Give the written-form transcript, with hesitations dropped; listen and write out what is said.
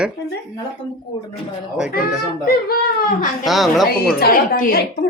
നിങ്ങളൊപ്പം കൂടുന്നുണ്ടോ? ആയിക്കോട്ടെ. ആ, നിങ്ങളപ്പം കൂടും. ഇപ്പം.